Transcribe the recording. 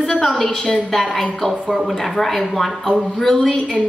This is a foundation that I go for whenever I want a really